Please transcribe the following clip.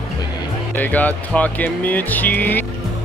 They got Takemichi.